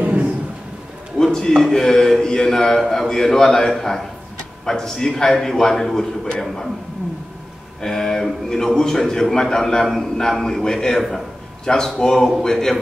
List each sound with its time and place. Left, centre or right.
0.0 s a sound: right
1.1 s a sound: centre
1.6 s a man's voice: centre
7.8 s a man's voice: centre
11.0 s a man's voice: centre
11.6 s a man's voice: centre